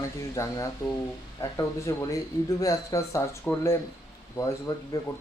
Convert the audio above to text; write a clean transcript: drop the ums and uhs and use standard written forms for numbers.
অনেক কিছু জানে না, তো একটা উদ্দেশ্যে বলি, ইউটিউবে আজকাল সার্চ করলে ভয়েস ওভার কীভাবে করতে।